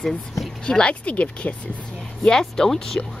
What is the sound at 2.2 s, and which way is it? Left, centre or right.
Speech, centre.